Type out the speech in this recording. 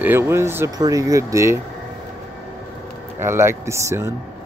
It was a pretty good day. I like the sun.